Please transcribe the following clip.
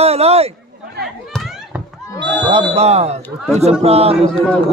Lai. Shabash.